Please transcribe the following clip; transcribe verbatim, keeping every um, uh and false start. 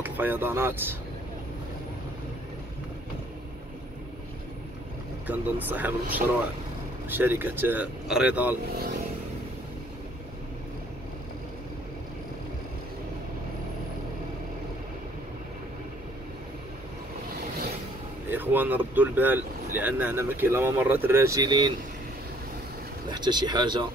الفيضانات. كنظن صاحب المشروع شركة ريضال. الاخوان ردوا البال، لأن هنا ما كاين لا ممرات الراجلين لا حتى شي حاجة.